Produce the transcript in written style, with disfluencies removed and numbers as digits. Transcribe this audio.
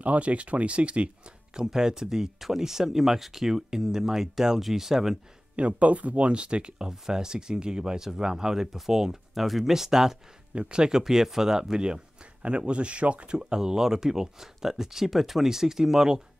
RTX 2060 compared to the 2070 Max-Q in my Dell G7, you know, both with one stick of 16 gigabytes of RAM, how they performed. Now, if you've missed that, you know, click up here for that video. And it was a shock to a lot of people that the cheaper 2060 model